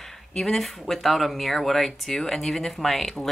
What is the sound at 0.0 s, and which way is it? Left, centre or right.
Speech, centre.